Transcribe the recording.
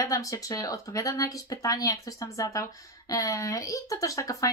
Się, czy odpowiadam na jakieś pytanie, jak ktoś tam zadał. I to też taka fajna.